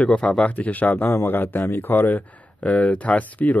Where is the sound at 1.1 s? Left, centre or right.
Left.